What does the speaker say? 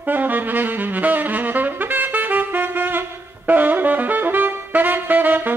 (no speech)